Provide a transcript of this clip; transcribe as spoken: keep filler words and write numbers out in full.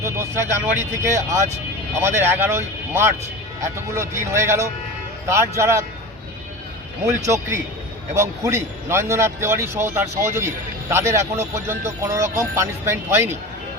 তো দোসরা জানুয়ারি থেকে আজ আমাদের এগারোই মার্চ, এতগুলো দিন হয়ে গেল, তার যারা মূল চক্রী এবং খুনি নরেন্দ্রনাথ তেওয়ারি সহ তার সহযোগী, তাদের এখনও পর্যন্ত কোনো রকম পানিশমেন্ট হয়নি।